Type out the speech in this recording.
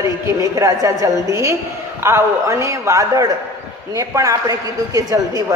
કે મેઘરાજા જલ્દી આવો. અને વાદળને પણ આપણે કીધું કે જલ્દી.